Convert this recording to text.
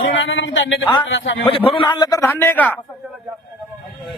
हा? म्हणजे भरून आणलं तर धान्य आहे का?